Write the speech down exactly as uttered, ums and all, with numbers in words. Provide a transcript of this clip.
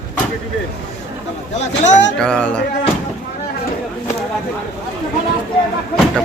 कंटाळा आला.